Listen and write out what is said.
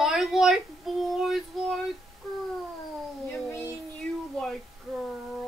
I like boys like girls. You mean you like girls?